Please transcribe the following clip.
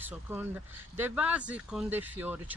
Con dei vasi con dei fiori.